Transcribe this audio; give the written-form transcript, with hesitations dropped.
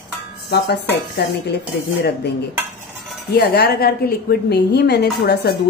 वापस सेट करने के लिए फ्रिज में रख देंगे। ये अगार अगार के लिक्विड में ही मैंने थोड़ा सा दूध।